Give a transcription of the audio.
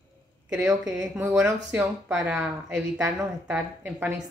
Creo que es muy buena opción para evitarnos estar empanizando.